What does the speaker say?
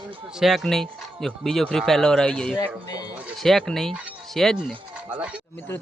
શેક નહીં. જો બીજો free fire lover આવી ગયો. શેક નહીં, છે જ ને મિત્રો.